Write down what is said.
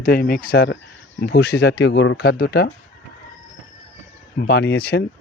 এই মিক্সার ভুসি জাতীয় গরুর খাদ্যটা বানিয়েছেন।